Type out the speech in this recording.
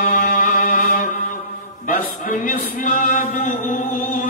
بس کُنِس معبوٗد۔